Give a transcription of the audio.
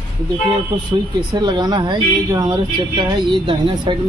तो देखिए आपको सुई कैसे लगाना है। ये जो हमारा चपटा है ये दाहिना साइड में।